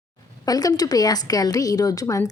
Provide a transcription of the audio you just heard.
Welcome to Priya's gallery. ఈరోజు మనం